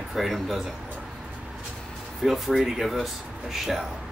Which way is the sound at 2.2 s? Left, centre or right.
Centre.